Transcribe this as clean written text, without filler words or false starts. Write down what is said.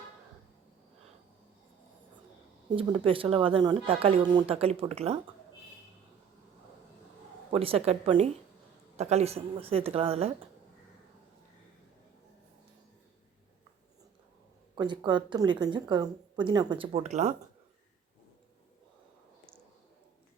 இஞ்சி பூண்டு பேஸ்டெல்லாம் வதங்கினோடனே தக்காளி ஒரு 3 தக்காளி போட்டுக்கலாம். பொடிசாக கட் பண்ணி தக்காளி சேர்த்துக்கலாம். அதில் கொஞ்சம் கொத்தமல்லி, கொஞ்சம் புதினா கொஞ்சம் போட்டுக்கலாம்.